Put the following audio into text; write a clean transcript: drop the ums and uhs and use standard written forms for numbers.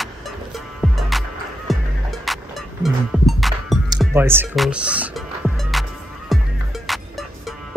Bicycles.